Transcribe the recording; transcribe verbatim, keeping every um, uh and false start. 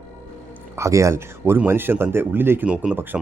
ആകയാൽ ഒരു മനുഷ്യൻ തന്റെ ഉള്ളിലേക്ക് നോക്കുന്ന പക്ഷം.